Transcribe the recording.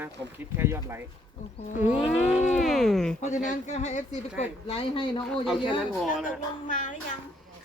ผมคิดแค่ยอดไลค์ โอ้โห อืม เพราะฉะนั้นก็ให้ FC ไปกดไลค์ให้น้องโอ้เยอะ เอาแค่นั้นพอนะ ตกลงมาหรือยัง